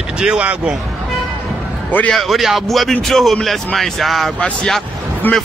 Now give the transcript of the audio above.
G-Wagon. Wode aboa bi ntwerɛ homeless man saa kwasia me.